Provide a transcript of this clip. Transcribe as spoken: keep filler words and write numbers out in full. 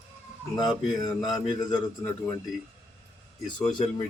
నా పి- నా మీద జరుగుతున్నటువంటి ఈ సోషల్ మీడియా.